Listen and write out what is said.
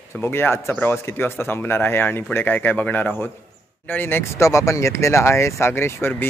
सो बघूया आजचा प्रवास किती वाजता संपणार आहे आणि पुढे काय काय बघणार आहोत. मंडळी, नेक्स्ट स्टॉप आपण घेतलेला आहे सागरेश्वर बीच.